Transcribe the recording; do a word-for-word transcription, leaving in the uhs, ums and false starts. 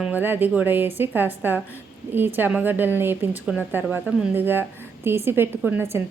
కదా, అది కూడా వేసి కాస్త ఈ చామగడ్డలను వేపించుకున్న తర్వాత ముందుగా తీసి పెట్టుకున్న చింత.